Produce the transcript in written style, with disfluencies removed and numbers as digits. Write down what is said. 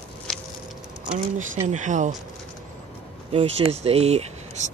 I don't understand how there was just a.